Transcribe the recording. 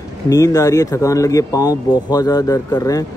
नींद आ रही है, थकान लगी है, पाँव बहुत ज़्यादा दर्द कर रहे हैं।